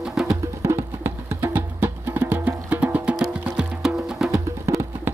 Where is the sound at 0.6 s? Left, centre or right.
Right.